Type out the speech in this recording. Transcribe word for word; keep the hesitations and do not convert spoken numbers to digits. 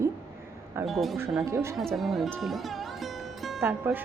আর গোপুসোনাকেও সাজানো হয়েছিল। তারপর।